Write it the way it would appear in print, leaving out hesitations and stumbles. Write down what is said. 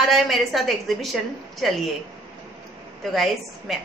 आ रहा है मेरे साथ एग्जीबिशन, चलिए। तो गाइस मैं।